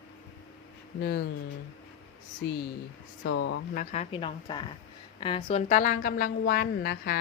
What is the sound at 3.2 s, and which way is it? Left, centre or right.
Speech, left.